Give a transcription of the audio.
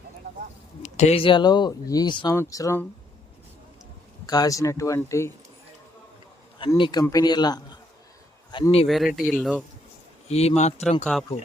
తేజాలో ఈ సంవత్సరం కాసినటువంటి అన్ని కంపెనీల అన్ని వెరైటీల్లో ఈ మాత్రం కాపు.